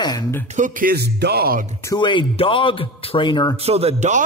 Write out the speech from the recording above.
Took his dog to a dog trainer so the dog